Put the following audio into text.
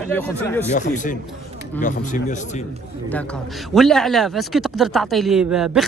150 160. 150 150 160. D'accord. والاعلاف est-ce que تقدر تعطي لي؟